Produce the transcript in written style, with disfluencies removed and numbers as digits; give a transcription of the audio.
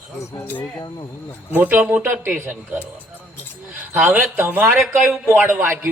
મોટો મોટો સ્ટેશન કરવાનો. હવે તમારે કયું બોર્ડ વાગ્યું?